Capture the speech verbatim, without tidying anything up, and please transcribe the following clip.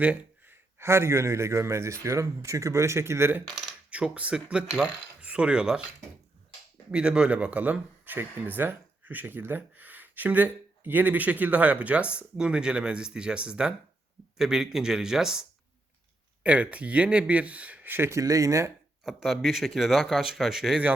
Her yönüyle görmenizi istiyorum. Çünkü böyle şekilleri çok sıklıkla soruyorlar. Bir de böyle bakalım şeklimize. Şu şekilde. Şimdi yeni bir şekil daha yapacağız. Bunu da incelemenizi isteyeceğiz sizden. Ve birlikte inceleyeceğiz. Evet, yeni bir şekilde yine hatta bir şekilde daha karşı karşıyayız.